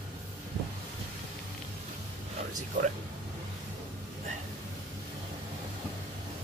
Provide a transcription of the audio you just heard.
Where has he got it?